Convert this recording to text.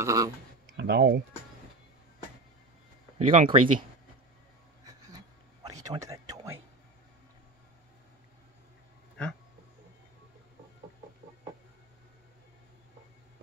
Hello? Are you going crazy? What are you doing to that toy? Huh?